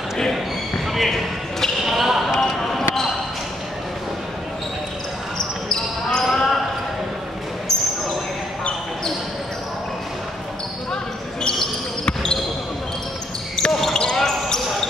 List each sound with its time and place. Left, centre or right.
0.9 s basketball bounce: centre
5.7 s basketball bounce: centre
6.3 s basketball bounce: centre
12.1 s basketball bounce: centre
13.6 s basketball bounce: centre